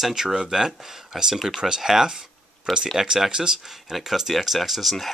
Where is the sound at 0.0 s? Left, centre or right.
Centre.